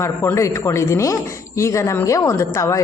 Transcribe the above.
ಮಾಡಿಕೊಂಡು ಇಟ್ಕೊಂಡಿದ್ದೀನಿ. ಈಗ ನಮಗೆ ಒಂದು ತವ.